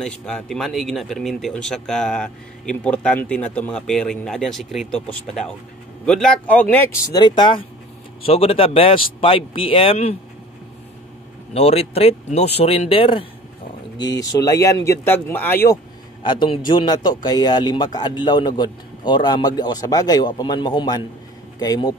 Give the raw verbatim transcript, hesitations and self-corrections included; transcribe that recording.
Uh, timan-i gina perminti unsa ka importante na to mga pairing na adiyan sikreto pos padaog. Good luck og next dirita. So good na ta best five P M. No retreat, no surrender. Oh, gisulayan gyud tag maayo atong June na to kay uh, lima ka adlaw na god or uh, mag oh, sa bagay wa pa man mahuman kay mo.